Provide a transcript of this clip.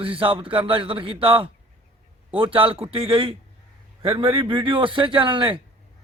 ثابت کرن دا یتن کیتا، اوہ چال کٹی گئی۔ فیر میری ویڈیو اسے چینل نے۔